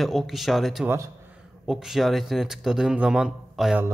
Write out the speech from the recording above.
Ok işareti var. Ok işaretine tıkladığım zaman ayarlanıyor.